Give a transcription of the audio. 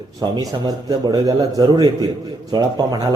स्वामी समर्थ बडोद्याला जरूर येतील. चोळाप्पा म्हणाला.